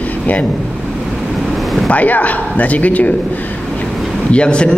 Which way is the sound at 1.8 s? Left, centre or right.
Left.